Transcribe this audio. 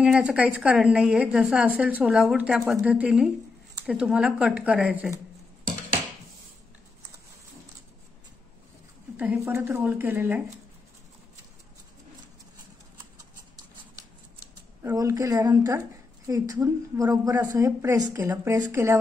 घेण्याचं काहीच कारण नाही आहे, जसं असेल सोलावूड त्या पद्धतीने ते तुम्हाला कट करायचं आहे. आता हे परत रोल केलेलं आहे. रोल केल्यानंतर हे इथून बरोबर असं हे प्रेस केलं. प्रेस केल्यावर.